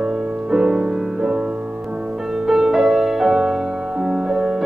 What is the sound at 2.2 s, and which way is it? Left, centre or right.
Music, centre.